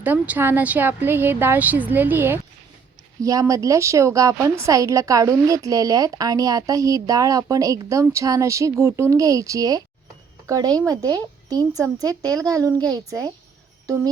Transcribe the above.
एकदम छान अशी आपले हे डाळ शिजलेली आहे. यामधल्या शेवगा आपण साईडला काढून घेतलेल्या आहेत आणि आता ही डाळ आपण एकदम छान अशी घोटून घ्यायची आहे. कढईमध्ये 3 चमचे तेल घालून घ्यायचं आहे. तुम्ही.